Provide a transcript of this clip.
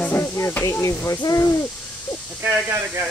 You have 8 new voicemails. Okay, I got it, guys.